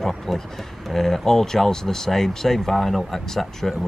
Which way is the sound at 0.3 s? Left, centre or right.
Centre.